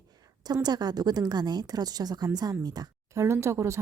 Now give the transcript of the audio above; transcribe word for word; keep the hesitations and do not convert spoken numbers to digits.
청자가 누구든 간에 들어주셔서 감사합니다. 결론적으로.